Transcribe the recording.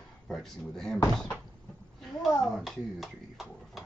Practicing with the hammers. Whoa. 1, 2, 3, 4, 5.